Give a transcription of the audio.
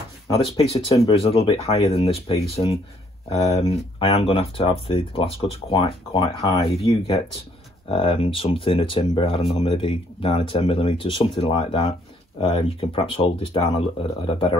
Now this piece of timber is a little bit higher than this piece, and I am going to have to have the GlassCutter quite, quite high. If you get some thinner timber, I don't know, maybe 9 or 10 millimeters, something like that, you can perhaps hold this down at a better